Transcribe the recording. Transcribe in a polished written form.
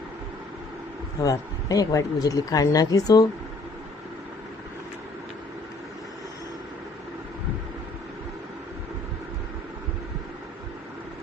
હવે આપણે એક વાટકી જેટલી ખાંડ નાખીશું.